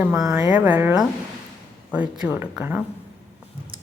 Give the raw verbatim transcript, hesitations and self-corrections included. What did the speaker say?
മായ വെള്ളം ഒഴിച്ചു കൊടുക്കണം.